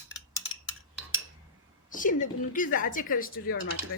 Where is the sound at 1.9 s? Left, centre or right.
Left.